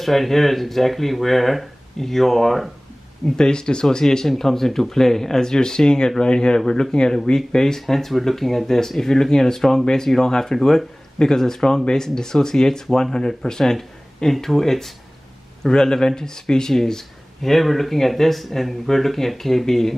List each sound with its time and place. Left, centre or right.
0.0 s speech: centre
3.3 s speech: centre
4.0 s speech: centre